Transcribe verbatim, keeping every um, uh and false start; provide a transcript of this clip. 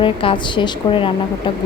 কাজ শেষ করে রান্নাঘরটা।